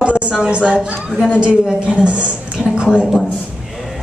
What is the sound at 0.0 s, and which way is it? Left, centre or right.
A woman's voice, right.